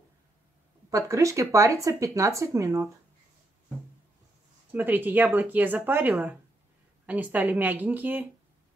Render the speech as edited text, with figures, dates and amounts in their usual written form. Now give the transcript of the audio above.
Под крышкой парится 15 минут. Смотрите, яблоки я запарила. Они стали мягенькие.